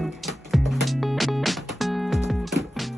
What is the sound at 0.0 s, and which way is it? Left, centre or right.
Music, centre.